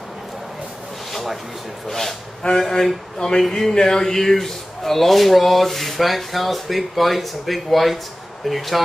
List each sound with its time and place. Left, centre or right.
1.1 s speech: centre
2.4 s speech: left
3.4 s speech: centre
3.7 s speech: centre